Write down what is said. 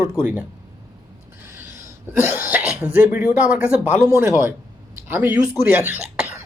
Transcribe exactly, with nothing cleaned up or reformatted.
করি না। যে ভিডিওটা আমার কাছে ভালো মনে হয় আমি ইউজ করি।